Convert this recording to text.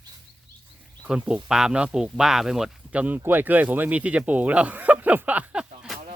คนปลูกปาล์มเนาะปลูกบ้าไปหมด จนกล้วยเคยผมไม่มีที่จะปลูกแล้ว ต้องเอาแล้ว